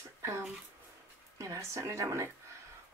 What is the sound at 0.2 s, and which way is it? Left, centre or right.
Speech, right.